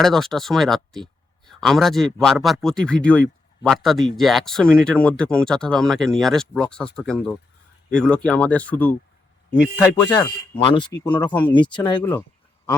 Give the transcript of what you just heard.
10:30টার সময় রাত্রি। আমরা যে বারবার প্রতি ভিডিওই বার্তা দিই যে 100 মিনিটের মধ্যে পৌঁছাতে হবে আপনাকে নিয়ারেস্ট ব্লক স্বাস্থ্যকেন্দ্র, এগুলো কি আমাদের শুধু মিথ্যাই প্রচার? মানুষ কি কোনো রকম নিচ্ছে না এগুলো?